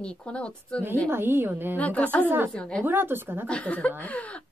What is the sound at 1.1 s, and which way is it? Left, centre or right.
Speech, right.